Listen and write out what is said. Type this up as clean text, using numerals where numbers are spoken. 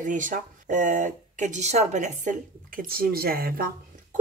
الريشة. كتجي شاربه العسل، كتجي مجعبه.